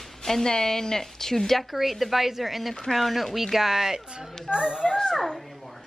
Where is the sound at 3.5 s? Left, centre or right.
Centre.